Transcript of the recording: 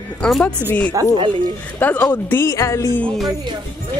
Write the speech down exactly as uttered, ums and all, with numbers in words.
I'm about to be. That's ooh. Ellie. That's O D Ellie. Over here.